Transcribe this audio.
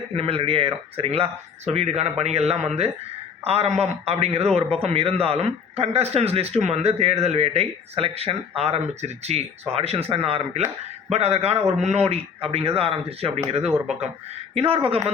இனிமேல் ரெடி ஆயிரும், சரிங்களா? ஸோ வீடுக்கான பணிகள்லாம் வந்து ஆரம்பம் அப்படிங்கிறது ஒரு பக்கம் இருந்தாலும் கண்டஸ்டன்ஸ் லிஸ்ட்டும் வந்து தேடுதல் வேட்டை செலெக்ஷன் ஆரம்பிச்சிருச்சு. ஸோ ஆடிஷன்ஸ்லாம் இன்னும் ஆரம்பிக்கல, பட் அதற்கான ஒரு முன்னோடி அப்படிங்கிறது ஆரம்பிச்சிருச்சு அப்படிங்கிறது ஒரு பக்கம். இன்னொரு பக்கம் வந்து.